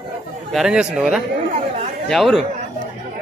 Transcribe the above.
బేరం చేస్తుండవు కదా? ఎవరు?